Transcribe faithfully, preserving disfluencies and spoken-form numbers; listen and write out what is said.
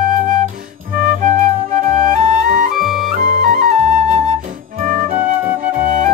(no speech)